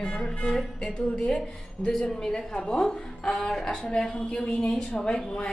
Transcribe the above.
Decorate করে তেঁতুল দিয়ে দুজন মিলে খাবো। আর আসলে এখন কেউই নেই, সবাই ঘুমায়।